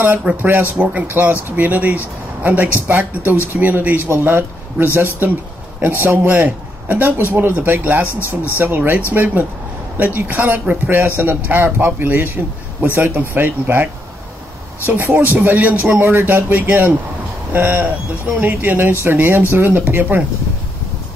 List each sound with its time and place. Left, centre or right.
0.2 s speech: centre
14.9 s speech: right